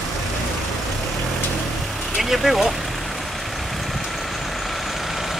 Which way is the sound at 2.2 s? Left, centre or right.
Centre.